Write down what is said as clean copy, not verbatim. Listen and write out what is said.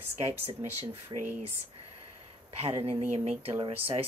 Escape, submission, freeze pattern in the amygdala.